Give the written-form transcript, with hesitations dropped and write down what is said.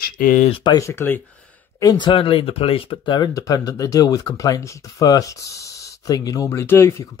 Is basically internally in the police, but they're independent. They deal with complaints. It's the first thing you normally do if you complain.